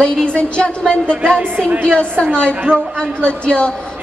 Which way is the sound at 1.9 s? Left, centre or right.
Centre.